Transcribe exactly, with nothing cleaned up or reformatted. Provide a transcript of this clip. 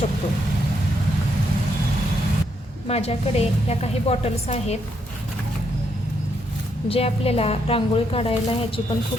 शकतो. माझ्याकडे ह्या काही बॉटल्स आहेत, जे आपल्याला रांगोळी काढायला ह्याची पण खूप.